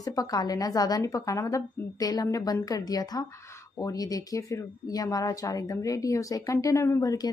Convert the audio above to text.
इसे पका लेना, ज़्यादा नहीं पकाना, मतलब तेल हमने बंद कर दिया था। और ये देखिए फिर ये हमारा अचार एकदम रेडी है। उसे एक कंटेनर में भर के।